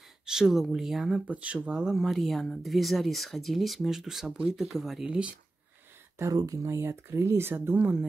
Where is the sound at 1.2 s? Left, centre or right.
Right.